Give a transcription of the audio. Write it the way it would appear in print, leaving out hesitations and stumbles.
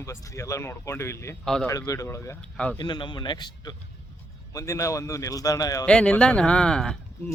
ಬಸ್ತಿ ಎಲ್ಲ ನೋಡ್ಕೊಂಡ್ವಿ ಇಲ್ಲಿ ಹಳೇಬೀಡು ಒಳಗ. ಇನ್ನು ನಮ್ಮ ನೆಕ್ಸ್ಟ್ ಮುಂದಿನ ಒಂದು ನಿಲ್ದಾಣ ಯಾವ್ದು? ಏ, ನಿಲ್ದಾಣ, ಹಾಂ.